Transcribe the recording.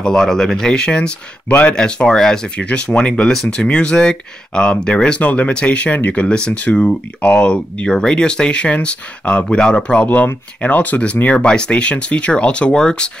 A lot of limitations, but as far as if you're just wanting to listen to music, there is no limitation. You can listen to all your radio stations without a problem. And also this nearby stations feature also works.